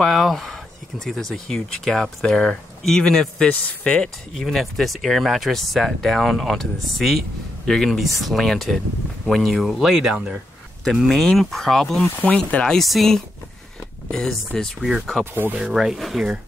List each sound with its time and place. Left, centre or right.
0.0 s speech: centre
4.4 s speech: centre
12.0 s speech: centre
12.7 s speech: centre
14.8 s speech: centre